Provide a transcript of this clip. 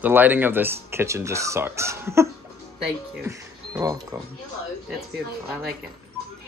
The lighting of this kitchen just sucks. Thank you. You're welcome. That's beautiful. I like it.